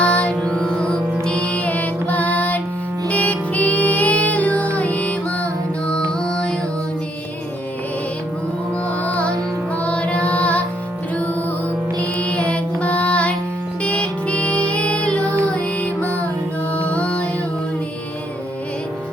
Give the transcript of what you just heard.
রূপটি একবার দেখি লই মা নয়নে, ভুবন ভরা রূপটি একবার দেখি লই মা নয়নে।